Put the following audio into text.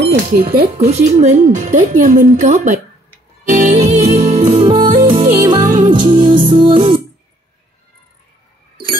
Một vị Tết của riêng mình. Tết nhà mình có bảy. Mỗi khi bóng chiều xuống.